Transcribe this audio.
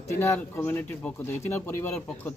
তিনার কমিউনিটির পক্ষ থেকে, তিনার পরিবারের পক্ষ।